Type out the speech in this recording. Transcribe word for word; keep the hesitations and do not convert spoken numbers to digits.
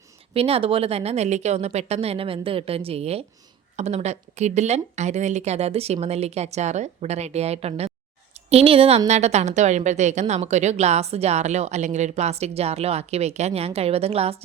പിന്നെ അതുപോലെ തന്നെ നെല്ലിക്ക ഒന്ന് പെട്ടെന്ന് തന്നെ വെന്ത് കിട്ടുകയും ചെയ്യേ. അപ്പം നമ്മുടെ കിടിലൻ അരിനെല്ലിക്ക, അതായത് ശിമനെല്ലിക്ക അച്ചാർ ഇവിടെ റെഡി ആയിട്ടുണ്ട്. ഇനി ഇത് നന്നായിട്ട് തണുത്ത് കഴിയുമ്പോഴത്തേക്കും നമുക്കൊരു ഗ്ലാസ് ജാറിലോ അല്ലെങ്കിൽ ഒരു പ്ലാസ്റ്റിക് ജാറിലോ ആക്കി വെക്കാം. ഞാൻ കഴിവതും ഗ്ലാസ്.